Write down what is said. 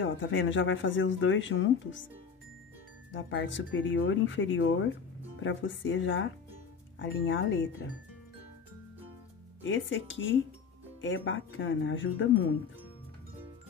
Ó, tá vendo? Já vai fazer os dois juntos, da parte superior e inferior, pra você já alinhar a letra. Esse aqui é bacana, ajuda muito.